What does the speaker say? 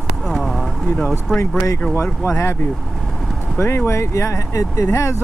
you know, spring break or what have you. But anyway, yeah, it has